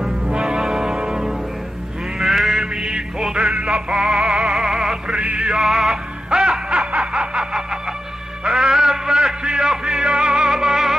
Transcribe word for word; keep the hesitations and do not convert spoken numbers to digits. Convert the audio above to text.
Nemico della patria, e vecchia fiamma.